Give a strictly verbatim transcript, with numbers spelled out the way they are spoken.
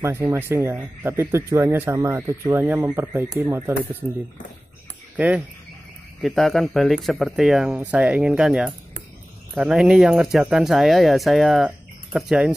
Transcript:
Masing-masing ya, tapi tujuannya sama, tujuannya memperbaiki motor itu sendiri. Oke, kita akan balik seperti yang saya inginkan ya, karena ini yang ngerjakan saya ya, saya kerjain.